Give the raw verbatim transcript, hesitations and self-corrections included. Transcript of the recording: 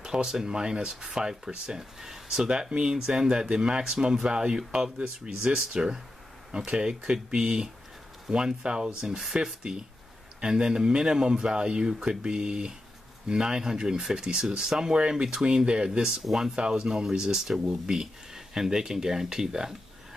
Plus and minus five percent. So that means then that the maximum value of this resistor, okay, could be one thousand fifty, and then the minimum value could be nine hundred fifty. So somewhere in between there, this one thousand ohm resistor will be, and they can guarantee that.